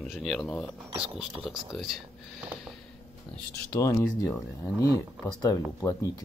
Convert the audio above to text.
Инженерного искусства, так сказать. Значит, что они сделали? Они поставили уплотнитель.